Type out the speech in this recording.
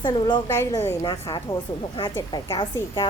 ษณุโลกได้เลยนะคะ โทร 06578949